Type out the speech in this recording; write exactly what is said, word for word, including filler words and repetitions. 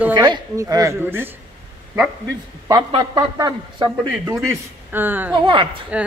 Okay? Не Uh, do this. Not this. Pam, pam, pam, pam. Somebody do this. А. For what?